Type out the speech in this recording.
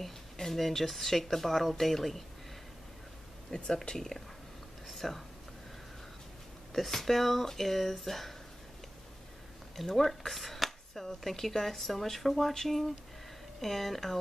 And then just shake the bottle daily. It's up to you. So this spell is in the works. So thank you guys so much for watching, and I